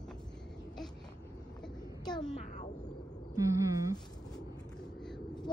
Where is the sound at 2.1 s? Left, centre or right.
Centre.